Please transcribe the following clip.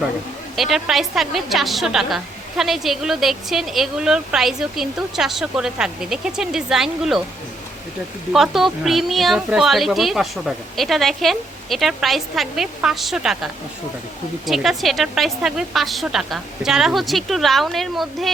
টাকা। এটার প্রাইস থাকবে 400 টাকা। এখানে যেগুলো দেখছেন এগুলোর প্রাইসও কিন্তু 400 করে থাকবে। দেখেছেন ডিজাইনগুলো এটা একটু কত প্রিমিয়াম কোয়ালিটির। 500 টাকা। এটা দেখেন, এটার প্রাইস থাকবে 500 টাকা। 500 টাকা, খুবই ঠিক আছে, এটার প্রাইস থাকবে 500 টাকা। যারা হচ্ছে একটু রাউন্ডের মধ্যে।